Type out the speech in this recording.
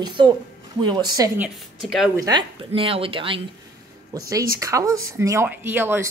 We thought we were setting it to go with that, but now we're going with these colours, and the yellow's